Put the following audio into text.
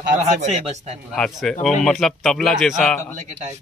हाथ से ही बजता है पूरा। हाथ से, वो मतलब तबला जैसा। तबले के टाइप।